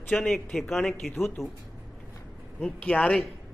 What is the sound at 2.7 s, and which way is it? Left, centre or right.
Speech, centre.